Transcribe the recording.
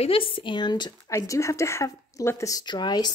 This, and I do have to let this dry.